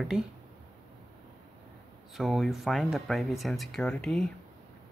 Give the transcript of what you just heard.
So you find the privacy and security.